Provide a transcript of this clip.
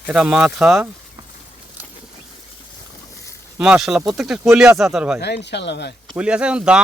এটা মাথা, মাশাআল্লাহ, প্রত্যেকটা কলি আছে আতার ভাই। হ্যাঁ ইনশাআল্লাহ ভাই, কলি আছে। এখন দাম।